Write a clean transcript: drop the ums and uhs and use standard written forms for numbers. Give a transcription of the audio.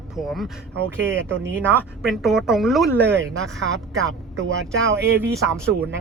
ผมโอเคตัวนี้เนาะเป็นตัวตรงรุ่นเลยนะครับ กับตัวเจ้า AV30 นะ